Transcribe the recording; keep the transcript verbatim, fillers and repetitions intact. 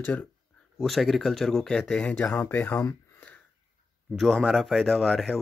उस एग्रीकल्चर को कहते हैं जहाँ पे हम जो हमारा पैदावार है।